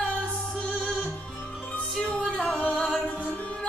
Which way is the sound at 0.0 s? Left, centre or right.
Left.